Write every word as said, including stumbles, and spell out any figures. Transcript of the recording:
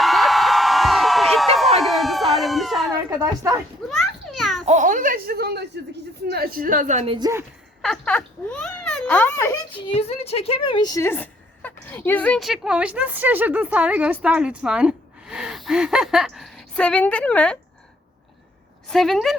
İlk defa gördü Sare bunu şu an arkadaşlar. Bu nasıl? O, onu da açacağız, onu da açacağız. İkincisini de açacağız anneciğim. Ama hiç yüzünü çekememişiz. Yüzün çıkmamış. Nasıl şaşırdın Sare, göster lütfen. Sevindin mi? Sevindin.